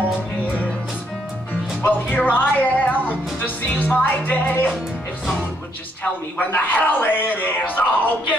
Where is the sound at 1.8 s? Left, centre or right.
Left.